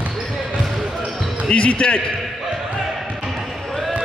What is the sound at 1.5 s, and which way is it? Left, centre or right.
Speech, left.